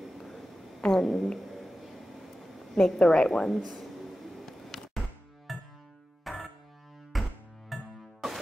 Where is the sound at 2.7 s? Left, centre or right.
Left.